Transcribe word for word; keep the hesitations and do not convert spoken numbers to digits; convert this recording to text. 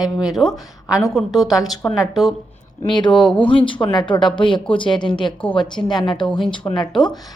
మీరు అనుకుంటూ తలుచుకున్నట్టు, మీరు ఊహించుకున్నట్టు, డబ్బు ఎక్కువ చేరింది, ఎక్కువ వచ్చింది అన్నట్టు ఊహించుకున్నట్టు.